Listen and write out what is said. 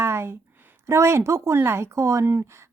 เราเห็นพวกคุณหลายคน